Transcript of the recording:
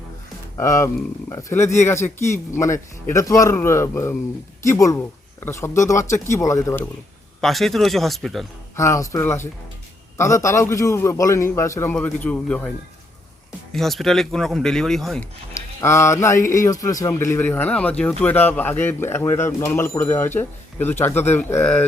ফেলে দিয়ে গেছে। কি মানে এটা তো আর কি বলবো, এটা সদ্যজাত বাচ্চা, কি বলা যেতে পারে বলুন? পাশেই তো রয়েছে হসপিটাল। হ্যাঁ, হসপিটাল আছে, তারাও কিছু বলেনি বা সেরকমভাবে কিছু ইয়ে হয়নি। এই হসপিটালে কোনো রকম ডেলিভারি হয়? না, এই হসপিটালে সেরকম ডেলিভারি হয় না। আমার যেহেতু এটা আগে, এখন এটা নর্মাল করে দেওয়া হয়েছে, যেহেতু চাকদাতে।